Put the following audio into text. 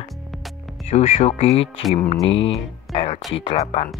Suzuki Jimny LG80.